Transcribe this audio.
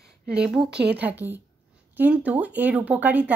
লেবু খেয়ে থাকি, কিন্তু এর উপকারিতা।